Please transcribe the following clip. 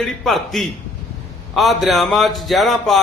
جیہڑی بھرتی آ دریاواں چ زہراں پا۔